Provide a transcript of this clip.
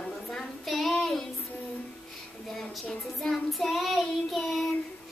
I'm facing, the chances I'm taking.